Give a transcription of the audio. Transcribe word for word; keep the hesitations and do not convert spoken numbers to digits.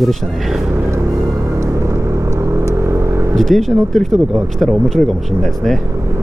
でしたね。自転車乗ってる人とかが来たら面白いかもしれないですね。